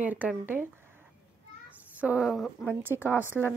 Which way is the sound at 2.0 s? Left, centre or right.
Right.